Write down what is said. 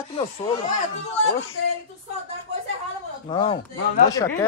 Meu sogro. É tudo lado dele, tu só dá coisa errada, mano. Não, deixa quieto.